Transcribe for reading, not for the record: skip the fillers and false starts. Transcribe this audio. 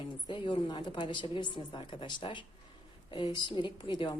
Yorumlarda paylaşabilirsiniz arkadaşlar. Şimdilik bu videom.